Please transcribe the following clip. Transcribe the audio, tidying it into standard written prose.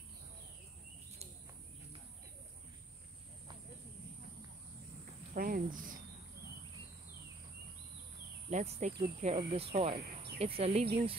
Friends, let's take good care of the soil. It's a living